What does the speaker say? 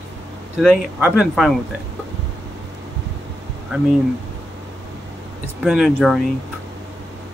Today, I've been fine with it. I mean, it's been a journey.